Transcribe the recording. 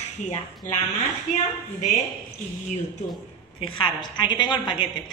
La magia de YouTube. Fijaros, aquí tengo el paquete.